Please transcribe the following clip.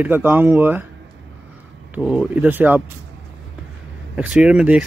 का काम हुआ है। तो इधर से आप एक्सटीरियर में देख।